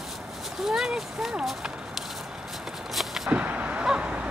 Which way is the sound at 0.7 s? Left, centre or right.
Centre.